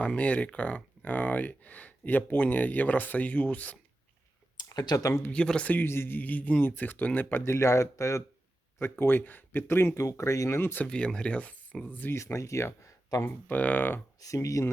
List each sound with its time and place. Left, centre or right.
0.2 s speech: left
4.7 s speech: left
5.3 s speech: centre
5.7 s speech: left
8.8 s speech: left
10.0 s speech: left
10.6 s speech: left
10.8 s speech: centre
12.1 s speech: left
13.2 s speech: left
14.2 s speech: left